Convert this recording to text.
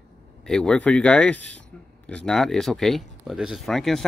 It worked for you guys. It's not, it's okay. But this is Frankenstein.